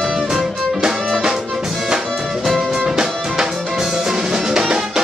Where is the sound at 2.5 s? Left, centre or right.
Centre.